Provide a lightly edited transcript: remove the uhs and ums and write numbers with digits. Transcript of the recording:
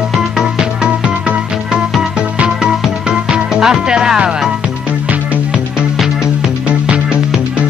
After Hour.